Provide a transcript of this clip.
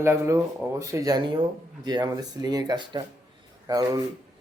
লাগলো অবশ্যই জানিও যে আমাদের সিলিংয়ের কাজটা, কারণ।